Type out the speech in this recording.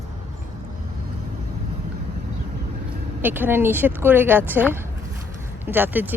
এখানে নিষেধ করে গেছে যাতে।